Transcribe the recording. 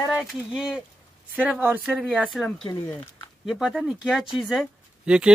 रहा है कि ये सिर्फ और सिर्फ ये असलम के लिए है। ये पता नहीं क्या चीज़ है। ये।